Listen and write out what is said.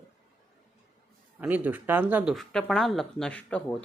आणि दुष्टांचा दुष्टपणा नष्ट होत.